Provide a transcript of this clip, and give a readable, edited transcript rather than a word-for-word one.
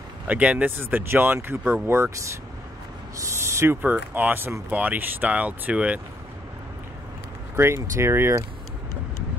Again, this is the John Cooper Works. Super awesome body style to it. Great interior.